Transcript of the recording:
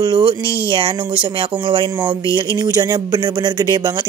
Dulu nih ya, nunggu suami aku ngeluarin mobil. Ini hujannya bener-bener gede banget.